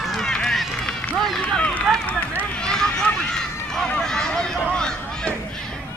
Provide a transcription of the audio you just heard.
Trey, you gotta get back for that, man. Stand on coverage.